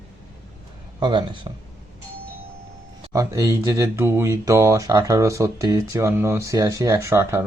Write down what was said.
অগানেসন। এই যে 2, 10, 18, 36, 54, 86, 118।